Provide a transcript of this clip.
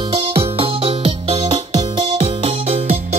(no speech)